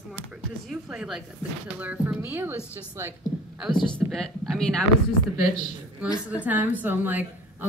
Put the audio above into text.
More because you played like the killer. For me, it was just like I was just a bit. I mean, I was just a bitch most of the time. So I'm like, I'll